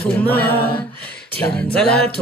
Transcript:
Hummer, Tittensalat.